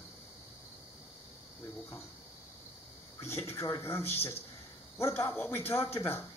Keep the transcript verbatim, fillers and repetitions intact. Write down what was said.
We will come. We get in the car to go home. She says, what about what we talked about?